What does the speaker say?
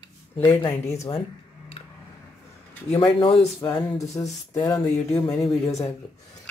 Late 90s one. You might know this fan. This is there on the YouTube, many videos I've.